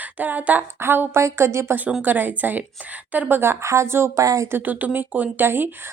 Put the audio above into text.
तर आता हा उपाय कधीपासून करायचा आहे? तर बघा, हा जो उपाय आहे तो तुम्ही कोणत्याही